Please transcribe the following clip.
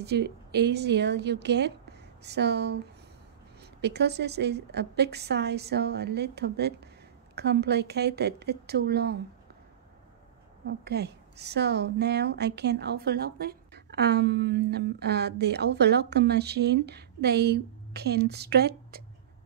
Easier you get. So because this is a big size, so a little bit complicated, it's too long. Okay, so now I can overlock it. The overlocker machine, they can stretch.